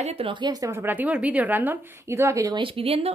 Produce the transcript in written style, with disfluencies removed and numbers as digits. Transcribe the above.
Tecnología, sistemas operativos, vídeos random y todo aquello que me vais pidiendo.